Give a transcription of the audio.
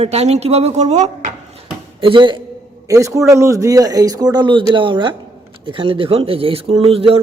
Timing কিভাবে করব, এই যে এই স্ক্রুটা লুজ দিয়ে, এই স্ক্রুটা লুজ দিলাম আমরা। এখানে দেখুন, এই যে স্ক্রু লুজ দেওয়ার।